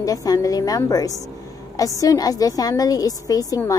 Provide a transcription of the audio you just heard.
The family members. As soon as the family is facing